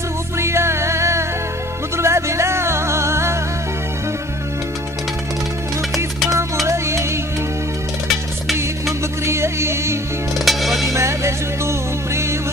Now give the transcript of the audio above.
سوفريا نضربها بلا وكيف مولاي سبيك من بكري غادي ما باش.